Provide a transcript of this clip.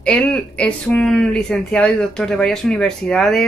Él es un licenciado y doctor de varias universidades.